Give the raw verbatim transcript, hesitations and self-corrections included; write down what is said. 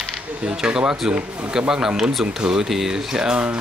Thì cho các bác dùng, các bác nào muốn dùng thử thì sẽ.